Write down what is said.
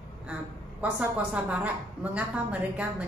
Kuasa-kuasa barat, mengapa mereka